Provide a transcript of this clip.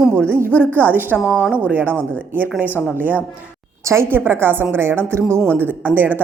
போது இவருக்கு அதிர்ஷ்டமான ஒரு இடம் வந்தது. ஏற்கனவே சொன்னோம் இல்லையா, சைத்திய பிரகாசம்ங்கிற இடம் திரும்பவும் வந்தது. அந்த இடத்த